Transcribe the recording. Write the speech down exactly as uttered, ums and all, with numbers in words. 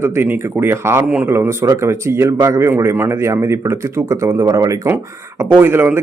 அழுத்தத்தை நீக்கக்கூடிய ஹார்மோன்களை வந்து சுரக்க வச்சு இயல்பாகவே உங்களுடைய மனதை அமைதிப்படுத்தி தூக்கத்தை வந்து வரவழைக்கும். அப்போது இதில் வந்து.